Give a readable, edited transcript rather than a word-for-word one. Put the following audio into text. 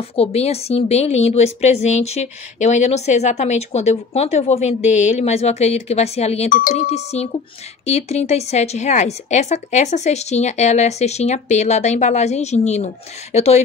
Ficou bem assim, bem lindo esse presente. Eu ainda não sei exatamente quanto eu vou vender ele, mas eu acredito que vai ser ali entre 35 e 37 reais. Essa cestinha, ela é a cestinha P lá da embalagem Nino. Eu tô